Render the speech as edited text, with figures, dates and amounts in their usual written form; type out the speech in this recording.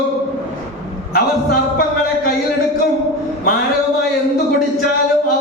അവർ സർപ്പങ്ങളെ കയ്യിലെടുക്കും. മാരകമായി എന്തു കുടിച്ചാലും.